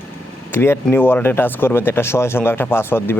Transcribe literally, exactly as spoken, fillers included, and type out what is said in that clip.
Create new ওয়ালেটে touch করবেন, তো একটা ছয় সংখ্যা একটা পাসওয়ার্ড দিবেন।